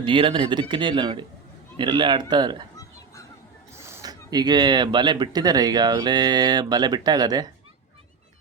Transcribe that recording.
ನೀರಂದ್ರೆ ಹೆದರಿಕೆನೇ ಇಲ್ಲ ನೋಡಿ, ನೀರಲ್ಲೇ ಆಡ್ತಾರೆ. ಈಗ ಬಲೆ ಬಿಟ್ಟಿದ್ದಾರೆ, ಈಗಾಗಲೇ ಬಲೆ ಬಿಟ್ಟಾಗದೆ.